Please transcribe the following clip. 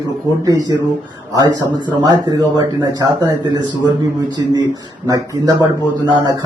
ఇప్పుడు కోర్టు వేసారు. 5 సంవత్సరమా తిరగబట్టి నా చేతనైతే లేదు, షుగర్ బీపీ వచ్చింది, నాకు కింద పడిపోతున్నా, నా.